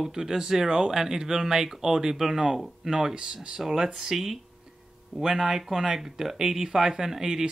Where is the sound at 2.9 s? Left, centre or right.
Centre.